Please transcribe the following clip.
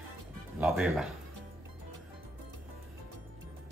La tela.